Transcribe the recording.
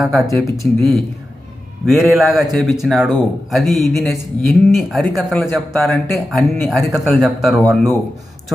చేపించింది, వేరేలాగా చేపించినాడు, అది ఇది అనేసి ఎన్ని అరికథలు చెప్తారంటే అన్ని అరికథలు చెప్తారు వాళ్ళు.